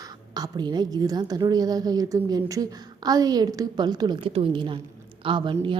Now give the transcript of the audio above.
அப்படின்னா இதுதான் தன்னுடையதாக இருக்கும் என்று அதை எடுத்து பல் துலக்க துவங்கினான். அவன்.